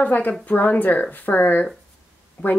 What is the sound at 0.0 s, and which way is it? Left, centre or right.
Speech, left.